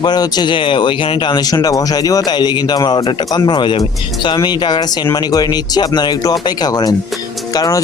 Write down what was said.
পরে হচ্ছে যে ওইখানে ট্রানজেকশনটা বসাই দিব, তাইলে কিন্তু আমার অর্ডারটা কনফার্ম হয়ে যাবে। সো আমি টাকাটা সেন্ড মানি করে নিচ্ছি, আপনারা একটু অপেক্ষা করেন, কারণ।